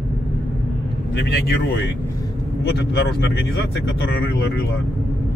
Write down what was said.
Для меня герои. Вот эта дорожная организация, которая рыла-рыла.